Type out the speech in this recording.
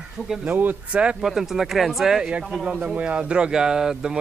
Na łódce, potem to nakręcę, jak wygląda moja droga do